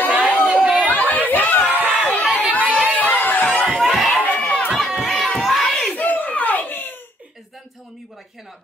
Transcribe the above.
Is them telling me what I cannot.